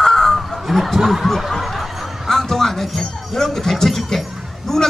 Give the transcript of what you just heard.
이거 둘, 앙통아, 내가 여러분들 가르쳐줄게. 누구나.